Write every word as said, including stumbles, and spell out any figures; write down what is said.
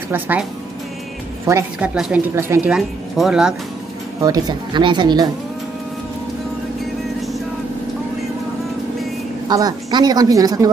Plus five four x square plus twenty plus twenty one four log हो, ठिक छ, हाम्रो एन्सर मिल्यो। अब कहाँनिर कन्फ्युज हुन सक्नुभयो?